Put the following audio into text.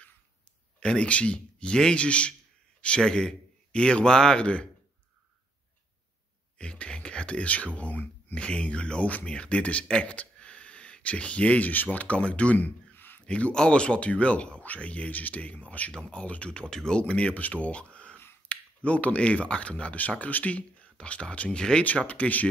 En ik zie Jezus zeggen, eerwaarde. Ik denk, het is gewoon geen geloof meer. Dit is echt. Ik zeg, Jezus, wat kan ik doen? Ik doe alles wat u wil. Oh, zei Jezus tegen me, als je dan alles doet wat u wilt, meneer pastoor, loop dan even achter naar de sacristie. Daar staat zijn gereedschapskistje.